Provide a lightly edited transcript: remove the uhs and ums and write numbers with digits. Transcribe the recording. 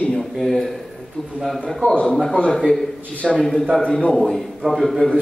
Che è tutta un'altra cosa, una cosa che ci siamo inventati noi proprio per